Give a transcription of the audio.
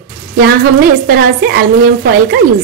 यहाँ हमने इस तरह से एल्युमिनियम फॉइल का यूज़।